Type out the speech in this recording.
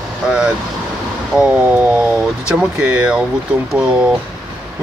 Diciamo che ho avuto un po'